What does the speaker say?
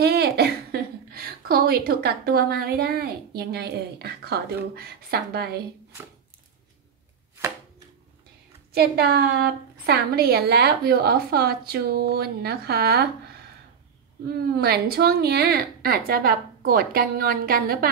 ศ โควิดถูกกักตัวมาไม่ได้ ยังไงเอ่ยอ่ะขอดู3ใบ7ดาบ3เหรียญและ Wheel of Fortune นะคะ เหมือนช่วงนี้อาจจะแบบโกรธกันงอนกันหรือเปล่า